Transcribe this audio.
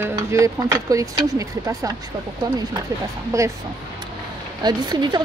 Je vais prendre cette collection, je ne mettrai pas ça. Je sais pas pourquoi, mais je ne mettrai pas ça. Bref. Distributeur.